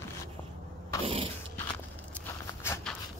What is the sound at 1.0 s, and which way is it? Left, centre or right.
Mechanisms, right.